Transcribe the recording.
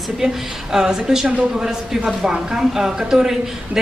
Заключен договор с Приватбанком, который